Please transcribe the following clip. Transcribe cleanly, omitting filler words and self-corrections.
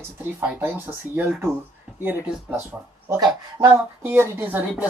3 5 times Cl2, here it is plus 1. Okay, now here it is a replace.